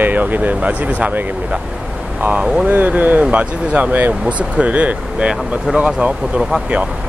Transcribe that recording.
네, 여기는 마지드 자맥입니다. 오늘은 마지드 자맥 모스크를 한번 들어가서 보도록 할게요.